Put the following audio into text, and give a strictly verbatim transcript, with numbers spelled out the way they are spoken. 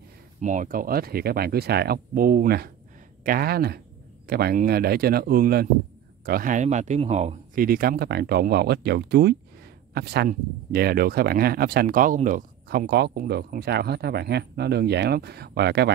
Mồi câu ếch thì các bạn cứ xài ốc bu nè, cá nè, các bạn để cho nó ương lên cỡ hai đến ba tiếng đồng hồ. Khi đi cắm các bạn trộn vào ít dầu chuối, ấp xanh, vậy là được các bạn ha. Ấp xanh có cũng được, không có cũng được, không sao hết các bạn ha, nó đơn giản lắm. Hoặc là các bạn.